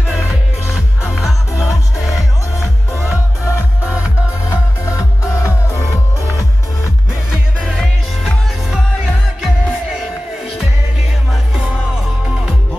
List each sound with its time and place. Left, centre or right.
0.0 s music: centre
3.4 s music: left
7.2 s music: centre
7.8 s music: centre
11.5 s music: centre